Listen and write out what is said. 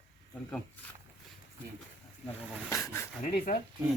Welcome. Ready sir.